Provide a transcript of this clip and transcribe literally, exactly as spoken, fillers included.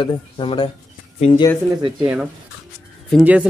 നമ്മുടെ ഫിഞ്ചേഴ്സിനെ സെറ്റ് ചെയ്യണം. ഫിഞ്ചേഴ്സിന്.